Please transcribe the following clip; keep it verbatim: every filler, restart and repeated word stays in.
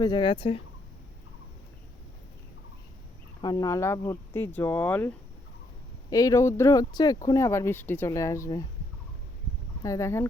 বেজে গেছে আর নালা ভর্তি জল। এই রৌদ্র হচ্ছে, এক্ষুনি আবার বৃষ্টি চলে আসবে। এই দেখেন।